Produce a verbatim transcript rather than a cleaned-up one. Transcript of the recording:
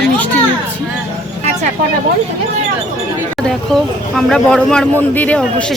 মিষ্টি নিচ্ছি। আচ্ছা, কটা বল? দেখো, আমরা বড়মার মন্দিরে অবশেষে।